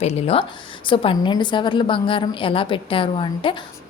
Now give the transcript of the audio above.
పెళ్ళిలో. సో 12 సవర్లు బంగారం ఎలా పెట్టారు అంటే,